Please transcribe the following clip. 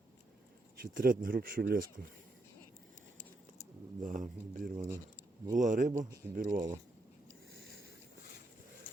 Чи трет грубшу леску. Да, обірвана. Була риба, обірвала.